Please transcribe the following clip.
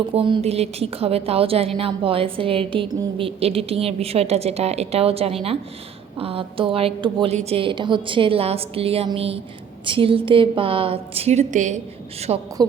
কম দিলে ঠিক হবে তাও জানি না, ভয়েসের এডিটিংয়ের বিষয়টা যেটা এটাও জানি না। তো আরেকটু বলি যে এটা হচ্ছে লাস্টলি আমি ছিলতে বা ছিঁড়তে সক্ষম।